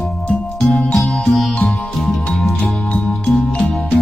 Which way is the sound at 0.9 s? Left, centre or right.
Centre.